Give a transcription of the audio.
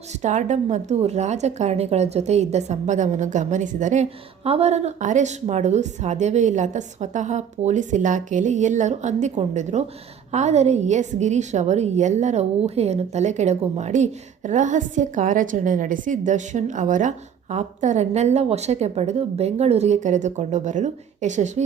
Stardom ಮತ್ತು ರಾಜಕಾರಣಿಗಳ ಜೊತೆ ಇದ್ದ ಸಂಬಂಧವನ್ನು ಗಮನಿಸಿದರೆ ಅವರನ್ನು ಅರೆಸ್ಟ್ ಮಾಡುವುದು ಸಾಧ್ಯವೇ ಇಲ್ಲ ಅಂತ ಸ್ವತಃ ಪೊಲೀಸ್ ಇಲಾಖೆಯಲ್ಲಿ ಎಲ್ಲರೂ ಅಂದಿಕೊಂಡಿದ್ರು. ಆದರೆ ಎಸ್ ಗಿರೀಶ್ ಅವರು ಎಲ್ಲರ ಊಹೆಯನ್ನು ತಲೆಕೆಳಗು ಮಾಡಿ ರಹಸ್ಯ ಕಾರ್ಯಾಚರಣೆ ನಡೆಸಿ ದರ್ಶನ್ ಅವರ ಆಪ್ತರನ್ನೆಲ್ಲ ವಶಕ್ಕೆ ಪಡೆದು ಬೆಂಗಳೂರಿಗೆ ಕರೆದುಕೊಂಡು ಬರಲು ಯಶಸ್ವಿ.